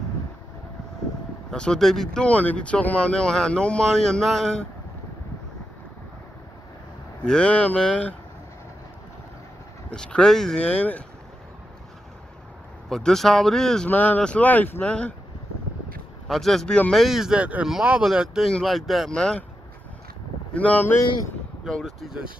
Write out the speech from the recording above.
That's what they be doing. They be talking about they don't have no money or nothing. Yeah, man. It's crazy, ain't it? But this how it is, man. That's life, man. I just be amazed at and marvel at things like that, man. You know what I mean? Yo, this DJ.